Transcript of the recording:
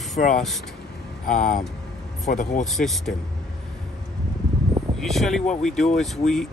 Defrost for the whole system. Usually what we do is we